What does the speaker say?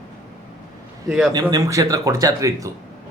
ಈಗ ನಿಮ್ಮ ಕ್ಷೇತ್ರ ಕೊಡಚಾದ್ರಿ ಇತ್ತು.